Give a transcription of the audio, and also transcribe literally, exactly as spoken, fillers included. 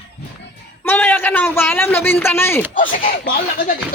Mamaya ka na magpaalam, nabinta na eh. O sige, bahala ka dyan.